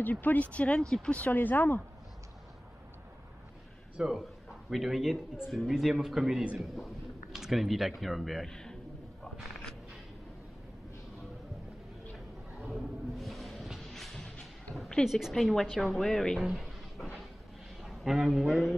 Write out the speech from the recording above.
Du polystyrène qui pousse sur les arbres. So, we're doing it. It's the Museum of Communism. It's gonna be like Nuremberg. Please explain what you're wearing. I'm wearing